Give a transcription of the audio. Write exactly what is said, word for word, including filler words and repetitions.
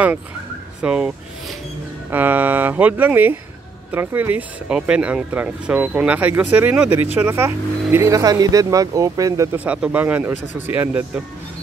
Trunk. So uh, hold lang ni, trunk release, open ang trunk. So kung naa kay grocery no, diretso na ka. Dili na ka needed mag-open dadto sa atubangan or sa susian dadto.